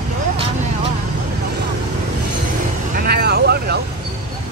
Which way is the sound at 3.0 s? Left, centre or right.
Right.